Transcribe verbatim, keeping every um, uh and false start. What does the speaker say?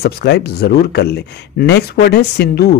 Subscribe जरूर कर लें। नेक्स्ट वर्ड है सिंदूर।